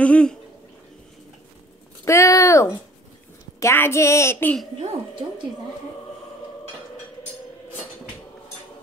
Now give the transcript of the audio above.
Boo! Gadget! No, don't do that.